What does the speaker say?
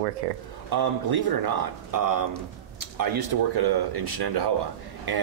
Work here? Believe it or not, I used to work in Shenendehowa,